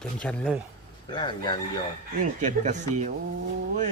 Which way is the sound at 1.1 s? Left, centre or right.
Centre.